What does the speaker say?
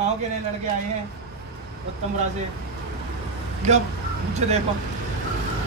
गाँव के नए लड़के आए हैं उत्तमपुरा से, जब मुझे देखो।